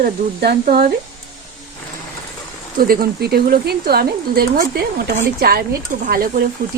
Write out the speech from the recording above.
দুর্দান্ত হবে। তো দেখুন পিঠেগুলো কিন্তু আমি দুধের মধ্যে মোটামুটি 4 মিনিট খুব ভালো করে ফুটিয়ে।